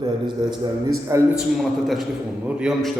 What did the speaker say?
Dəyərli izləyicilərimiz, 53 min manata təklif olunur. Real müştəri.